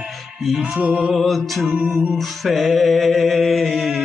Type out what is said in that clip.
Il faut tout faire.